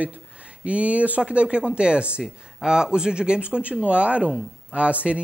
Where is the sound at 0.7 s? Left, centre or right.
Right.